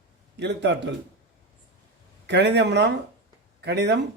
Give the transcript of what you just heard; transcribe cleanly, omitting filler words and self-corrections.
எழுத்தாற்றல். கணிதம்னா கணிதம்.